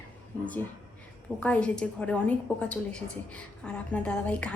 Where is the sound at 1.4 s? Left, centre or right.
Centre.